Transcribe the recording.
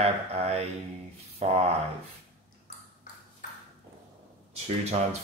Have a 5. 2 times